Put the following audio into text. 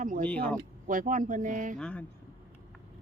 อวยพร มีครับ อวยพรเพิ่นแหน่ นะ